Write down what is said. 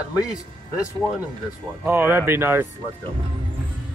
At least this one and this one. Oh, that'd be nice. Let's go.